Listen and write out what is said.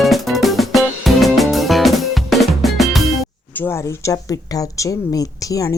ज्वारीच्या पिठाचे मेथी आणि.